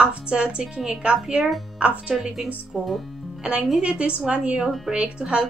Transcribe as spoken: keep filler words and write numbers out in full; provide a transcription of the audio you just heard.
after taking a gap year after leaving school. And I needed this one year of break to help.